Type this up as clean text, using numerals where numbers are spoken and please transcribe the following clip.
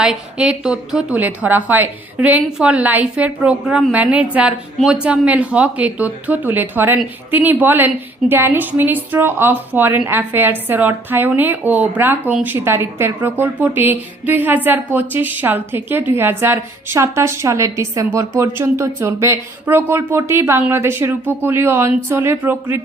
এ তথ্য তুলে ধরা হয়। রেইন ফর লাইফের প্রোগ্রাম ম্যানেজার মোজাম্মেল হক এই তথ্য তুলে ধরেন। তিনি বলেন, Danish ministry of foreign অ্যাফেয়ার্সের অর্থায়নে ও ব্রাক অংশীদারিত্বের প্রকল্পটি 2025 সাল থেকে 2027 সালের ডিসেম্বর পর্যন্ত চলবে। প্রকল্পটি বাংলাদেশের উপকূলীয় অঞ্চলে প্রকৃতি।